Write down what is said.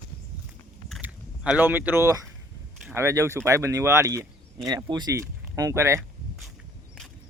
હાલો મિત્રો, હવે જઉં છું ભાઈબંધની વાડીએ, એને પૂછી શું કરે.